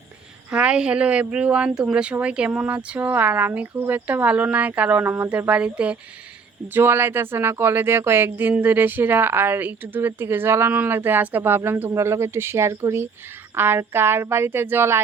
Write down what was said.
Hi hello everyone, তোমরা সবাই কেমন আছো? আর আমি খুব একটা ভালো নাই, কারণ আমাদের বাড়িতে জল আইতাছে না কলে দিয়ে কয়েকদিন ধরে সেরা, আর একটু দূরের থেকে জল আনানো লাগতে। আজকে ভাবলাম তোমরা লোক একটু শেয়ার করি। আর কার বাড়িতে জল।